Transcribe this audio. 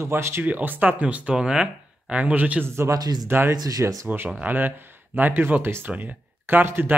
Właściwie ostatnią stronę, a jak możecie zobaczyć, dalej coś jest włożone, ale najpierw o tej stronie. Karty.